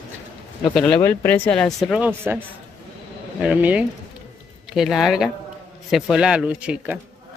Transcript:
Lo que no le veo el precio a las rosas. Pero miren, qué larga. Se fue la luz, chica.